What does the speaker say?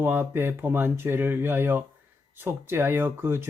앞에 범한 죄를 위하여 속죄하여 그